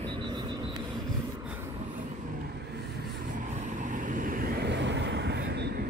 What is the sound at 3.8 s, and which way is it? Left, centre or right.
Vehicle, right.